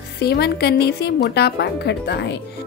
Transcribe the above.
Seven करने से मोटापा घटता है।